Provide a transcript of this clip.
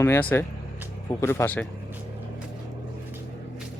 জমে আছে পুকুরের পাশে।